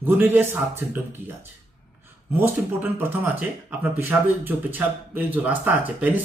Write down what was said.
গনোরিয়ার 7 symptom কি আছে? Most important প্রথম আছে আপনার পেশাবের যে রাস্তা আছে, পেনিস।